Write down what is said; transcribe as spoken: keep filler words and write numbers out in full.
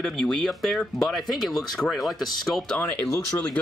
W E up there, but I think it looks great. I like the sculpt on it. It looks really good.